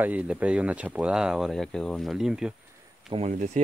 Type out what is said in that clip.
Y le pegué una chapodada, ahora ya quedó en lo limpio. Como les decía,